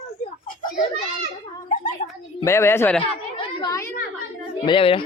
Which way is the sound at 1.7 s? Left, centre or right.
Left.